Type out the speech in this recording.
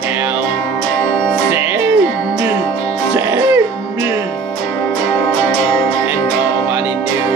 Town. Save me! Save me! And nobody knew.